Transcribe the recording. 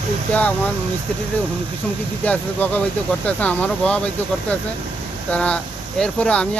এইটা আমার মিস্ত্রির হুমকি সুমকি দিতে আসে, বকাবাদ্য করতে আছে, আমারও বকাবাদ্য করতে আছে তারা। এরপরে আমি।